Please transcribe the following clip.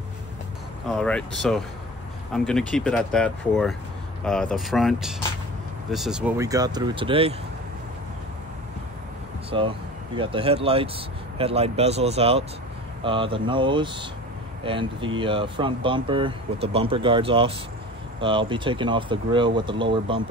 All right, so I'm gonna keep it at that for the front. This is what we got through today. So you got the headlights, headlight bezels out, the nose, and the front bumper with the bumper guards off. I'll be taking off the grill with the lower bumper.